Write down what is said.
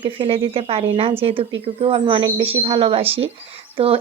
ফেলে দিতে পারি না, যেহেতু পিকুকেও আমি অনেক বেশি ভালোবাসি। তো।